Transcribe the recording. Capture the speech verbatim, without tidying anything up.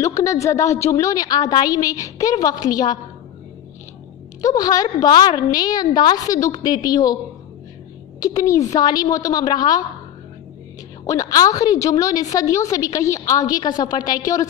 लुकनत ज़दा जुमलों ने आदाई में फिर वक्त लिया। तुम हर बार नए अंदाज से दुख देती हो। कितनी जालिम हो तुम अमराहा। उन आखिरी जुमलों ने सदियों से भी कहीं आगे का सफ़र तय किया और।